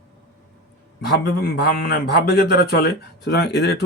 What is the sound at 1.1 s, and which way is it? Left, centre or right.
A man's voice, left.